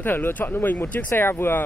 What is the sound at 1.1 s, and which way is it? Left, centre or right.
Speech, left.